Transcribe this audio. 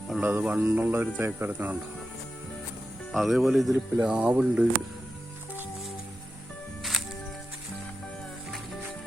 അത് വണ്ണുള്ള ഒരു തേക്ക് കിടക്കണുണ്ടോ. അതേപോലെ ഇതിൽ പ്ലാവുണ്ട്.